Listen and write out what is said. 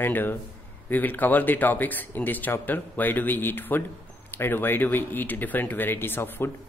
And we will cover the topics in this chapter: why do we eat food and why do we eat different varieties of food.